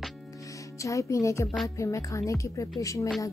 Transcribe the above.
चाय पीने के बाद फिर मैं खाने की प्रिपरेशन में लग।